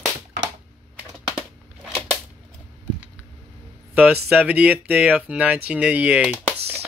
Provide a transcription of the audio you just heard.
The 70th day of 1988.